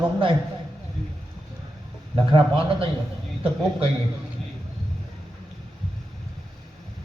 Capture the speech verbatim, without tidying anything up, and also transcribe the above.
نه آهي، نخرا پاڻ نه ڪيون ته ڪو ڪئي.